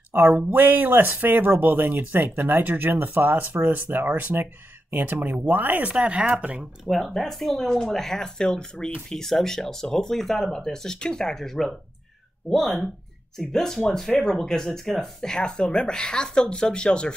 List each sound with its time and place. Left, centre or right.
0.1 s speech: right
5.9 s speech: right
6.6 s speech: centre